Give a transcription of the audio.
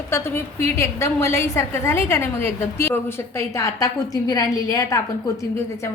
शकता तुम्ही, पीठ एकदम मलईसारखं झालंय का नाही? मग एकदम ती बघू शकता, इथं आता कोथिंबीर आणलेली आहे. आता आपण कोथिंबीर त्याच्या.